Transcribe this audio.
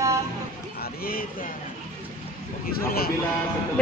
Apabila.